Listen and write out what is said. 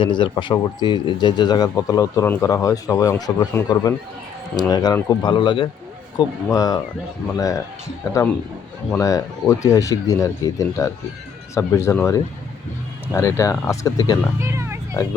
নিজের পার্শ্ববর্তী যে যে জায়গায় পতাকা উত্তোলন করা হয় সবাই অংশগ্রহণ করবেন, কারণ খুব ভালো লাগে, খুব মানে একটা মানে ঐতিহাসিক দিন আর কি এই দিনটা আর কি, 26 জানুয়ারি। আর এটা আজকের থেকে না, একদম।